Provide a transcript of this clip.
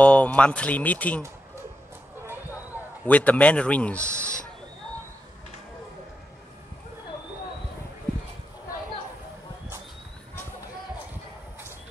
Monthly meeting with the Mandarins.